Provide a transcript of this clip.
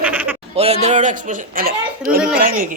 ഓരോരുത്തരോട് expression അല്ല, അഭിപ്രായം ചോദിക്കും.